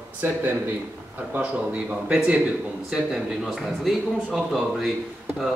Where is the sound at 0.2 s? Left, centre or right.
Right.